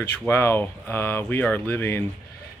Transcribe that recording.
Wow, we are living